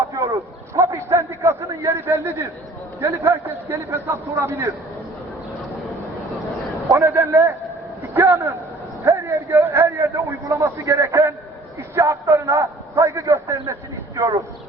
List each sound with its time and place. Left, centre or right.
0.1 s a sound: right
3.0 s a man's voice: right
6.8 s a man's voice: right